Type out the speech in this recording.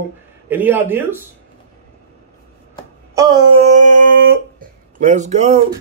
Any ideas? Oh, let's go.